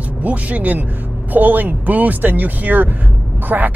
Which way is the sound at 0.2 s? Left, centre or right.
Right.